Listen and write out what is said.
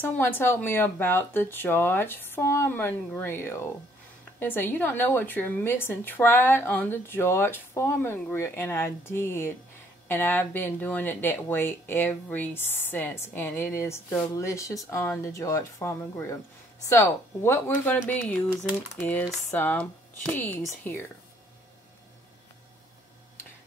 Someone told me about the George Foreman Grill. They said, you don't know what you're missing. Try it on the George Foreman Grill. And I did. And I've been doing it that way ever since. And it is delicious on the George Foreman Grill. So what we're going to be using is some cheese here.